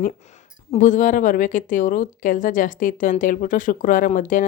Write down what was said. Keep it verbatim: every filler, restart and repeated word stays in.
ಬುಧವಾರ ಬರಬೇಕಿತ್ತು ಇವರು, ಕೆಲಸ ಜಾಸ್ತಿ ಇತ್ತು ಅಂತ ಹೇಳ್ಬಿಟ್ಟು ಶುಕ್ರವಾರ ಮಧ್ಯಾಹ್ನ.